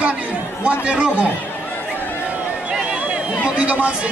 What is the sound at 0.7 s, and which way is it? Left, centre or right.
Speech, centre.